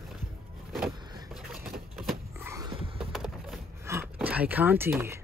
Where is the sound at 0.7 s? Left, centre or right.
Centre.